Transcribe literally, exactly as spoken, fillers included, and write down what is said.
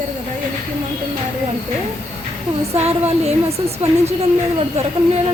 కదా, వెనక్కి ఇమ్మంటున్నారు అంటే సార్ వాళ్ళు ఏమి అసలు స్పందించడం లేదు. వాడు దొరకని.